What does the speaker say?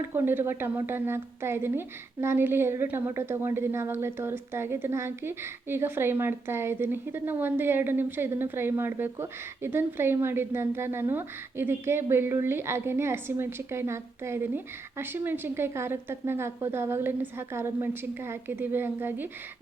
ಮಾಡ್ಕೊಂಡಿರುವ ಟೊಮೊಟೊನ ಹಾಕ್ತಾಯಿದ್ದೀನಿ. ನಾನಿಲ್ಲಿ 2 ಟೊಮೊಟೊ ತೊಗೊಂಡಿದ್ದೀನಿ, ಆವಾಗಲೇ ತೋರಿಸ್ದಾಗೆ. ಇದನ್ನು ಹಾಕಿ ಈಗ ಫ್ರೈ ಮಾಡ್ತಾಯಿದ್ದೀನಿ. ಇದನ್ನು 1-2 ನಿಮಿಷ ಇದನ್ನು ಫ್ರೈ ಮಾಡಬೇಕು. ಇದನ್ನು ಫ್ರೈ ಮಾಡಿದ ನಂತರ ನಾನು ಇದಕ್ಕೆ ಬೆಳ್ಳುಳ್ಳಿ ಹಾಗೆಯೇ ಹಸಿಮೆಣ್ಸಿನ್ಕಾಯಿನ ಹಾಕ್ತಾಯಿದ್ದೀನಿ. ಹಸಿಮೆಣ್ಸಿನ್ಕಾಯಿ ಖಾರಕ್ಕೆ ತಕ್ಕನಂಗೆ ಹಾಕ್ಬೋದು. ಆವಾಗಲೇ ಸಹ ಖಾರದ ಮೆಣಸಿನ್ಕಾಯಿ ಹಾಕಿದ್ದೀವಿ, ಹಾಗಾಗಿ.